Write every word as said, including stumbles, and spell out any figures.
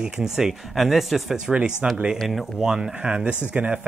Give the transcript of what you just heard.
You can see, and this just fits really snugly in one hand. This is gonna affect